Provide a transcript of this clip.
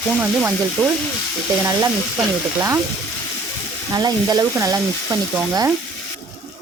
Spoon வந்து மஞ்சள் தூள். இப்போ இதை நல்லா மிக்ஸ் பண்ணி விட்டுக்கலாம். நல்லா இந்த அளவுக்கு நல்லா மிக்ஸ் பண்ணிக்கோங்க.